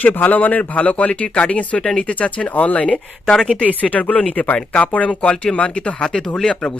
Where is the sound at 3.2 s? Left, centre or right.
Left.